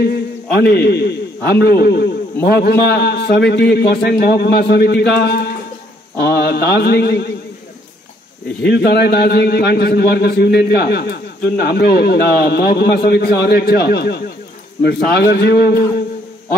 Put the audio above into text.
अनि हाम्रो महकुमा समिति, खरसाङ महकुमा समितिका Darjeeling hill Terai Darjeeling plantation workers युनियनका जुन हाम्रो महकुमा समितिका अध्यक्ष सागरज्यू।